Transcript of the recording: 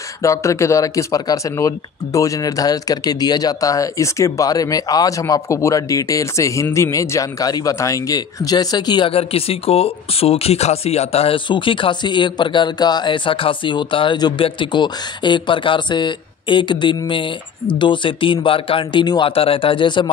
Doctor के द्वारा किस प्रकार से डोज निर्धारित करके दिया जाता है, इसके बारे में आज हम आपको पूरा डिटेल से हिंदी में जानकारी बताएंगे। जैसे कि अगर किसी को सूखी खांसी आता है, सूखी खांसी एक प्रकार का ऐसा खांसी होता है जो व्यक्ति को एक प्रकार से एक दिन में 2 से 3 बार कंटिन्यू आता रहता है। जैसे।